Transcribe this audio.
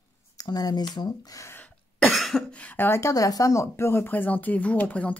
On a la maison. Alors, la carte de la femme peut représenter, vous représenter.